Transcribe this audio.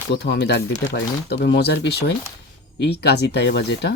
কোথাও আমি দাগ দিতে পারিনি। তবে মজার বিষয়, এই কাজী তাইয়েবা যেটা,